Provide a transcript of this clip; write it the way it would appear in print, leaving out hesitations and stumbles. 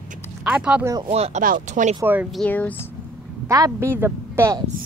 I probably want about 24 views. That'd be the best.